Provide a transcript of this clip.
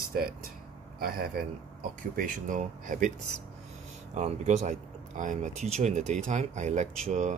That I have an occupational habits, because I am a teacher in the daytime. I lecture.